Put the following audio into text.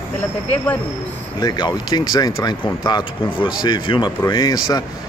Pela TV Guarulhos. Legal. E quem quiser entrar em contato com você, Vilma Proença,